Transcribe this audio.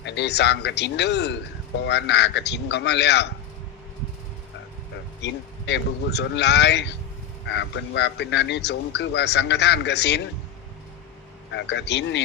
ให้ได้สร้างกฐินเด้อ เพราะว่าหน้ากฐินเข้ามาแล้ว กฐินได้บุญกุศลหลาย เพิ่นว่าเป็นอานิสงส์คือว่าสังฆทานกฐิน กฐินนี่